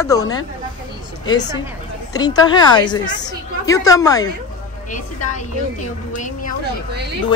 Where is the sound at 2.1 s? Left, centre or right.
Centre.